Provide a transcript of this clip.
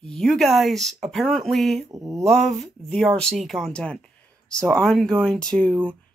You guys apparently love the RC content, so I'm going to